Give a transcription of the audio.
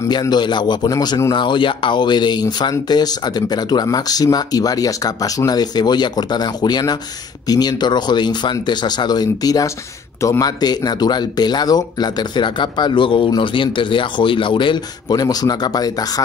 Cambiando el agua. Ponemos en una olla AOVE de Infantes a temperatura máxima y varias capas, una de cebolla cortada en juliana, pimiento rojo de Infantes asado en tiras, tomate natural pelado, la tercera capa, luego unos dientes de ajo y laurel, ponemos una capa de tajada.